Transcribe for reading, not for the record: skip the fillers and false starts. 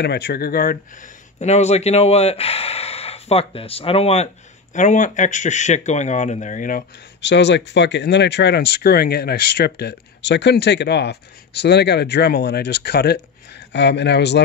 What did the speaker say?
My trigger guard, and I was like, you know what, fuck this. I don't want extra shit going on in there, you know? So I was like, fuck it. And then I tried unscrewing it and I stripped it. So I couldn't take it off. So then I got a Dremel and I just cut it. And I was left.